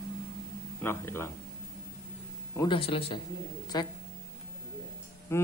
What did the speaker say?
Nah, hilang. Udah selesai. Cek.